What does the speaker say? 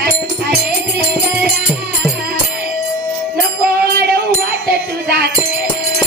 अरे श्रीधरा, नको अडवू वाट तुझा.